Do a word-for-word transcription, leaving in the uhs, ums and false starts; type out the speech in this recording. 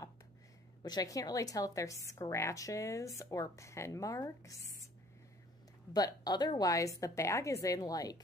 Which I can't really tell if they're scratches or pen marks. But otherwise, the bag is in like